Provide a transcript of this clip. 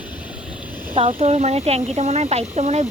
তাও তো মানে ট্যাঙ্কিটা মনে হয়, পাইপটা মনে হয়।